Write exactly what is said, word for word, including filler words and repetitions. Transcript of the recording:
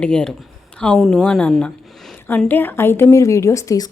అడిగారు. అవును అని అన్నా. అంటే అయితే మీరు వీడియోస్ తీసు.